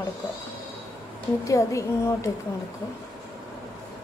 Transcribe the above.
മടക്കുക. എന്നിട്ട് അത് ഇങ്ങോട്ടേക്ക് മടക്കുക.